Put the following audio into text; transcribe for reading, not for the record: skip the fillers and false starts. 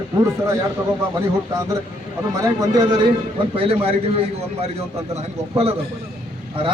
ಮೂರು ಸಲ ಯಾರು ತಗೊಂಬ ಮನೆಗೆ ಹೋಗ್ತಾ ಅಂದ್ರೆ ಅದು ಮನ್ಯಾಗ ಒಂದೇ ಅದ ರೀ, ಒಂದು ಪೈಲೆ ಮಾರಿದೀವಿ, ಈಗ ಒಂದು ಮಾರಿದೀವಿ ಅಂತ ಹಂಗೆ ಒಪ್ಪಲ್ಲ ಅದು. ಆ.